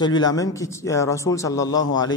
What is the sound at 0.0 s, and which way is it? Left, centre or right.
Speech, centre.